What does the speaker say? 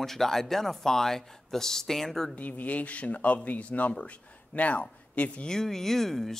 Want you to identify the standard deviation of these numbers. Now, if you use